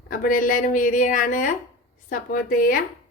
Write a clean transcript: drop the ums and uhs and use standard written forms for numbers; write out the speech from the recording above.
അപ്പോഴെല്ലാവരും video കാണുക, support ചെയ്യുക.